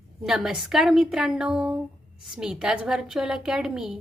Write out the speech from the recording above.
नमस्कार मित्रांनो, Smita's virtual academy.